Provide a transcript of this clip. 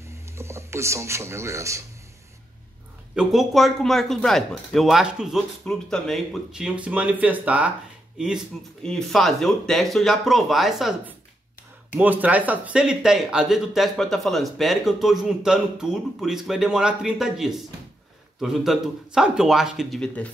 Então, a posição do Flamengo é essa. Eu concordo com o Marcos Braz, mano. Eu acho que os outros clubes também tinham que se manifestar e fazer o Textor já provar essas... Mostrar essas... Se ele tem... Às vezes o Textor pode estar falando, espere que eu tô juntando tudo, por isso que vai demorar 30 dias. Tô juntando tudo. Sabe o que eu acho que ele devia ter